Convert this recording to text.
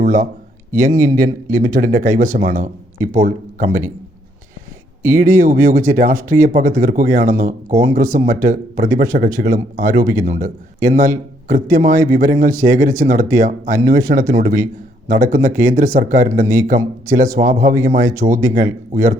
ഉള്ള young Indian ലിമിറ്റഡിന്റെ കൈവശമാണ് ഇപ്പോൾ കമ്പനി. ഇഡിയെ ഉപയോഗിച്ച് രാഷ്ട്രീയ പക തീർക്കുകയാണെന്ന് കോൺഗ്രസും മറ്റ് പ്രതിപക്ഷ കക്ഷികളും ആരോപിക്കുന്നുണ്ട്. എന്നാൽ കൃത്യമായ വിവരങ്ങൾ ശേഖരിച്ച് നടത്തിയ അന്വേഷണത്തിനൊടുവിൽ നടക്കുന്ന കേന്ദ്ര സർക്കാരിന്റെ നീക്കം ചില സ്വാഭാവികമായ ചോദ്യങ്ങൾ ഉയർത്തുന്നു.